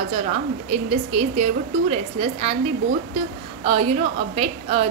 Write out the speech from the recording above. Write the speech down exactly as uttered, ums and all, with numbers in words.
Rajaram. In this case, there were two wrestlers and they both, uh, you know, uh, bet uh,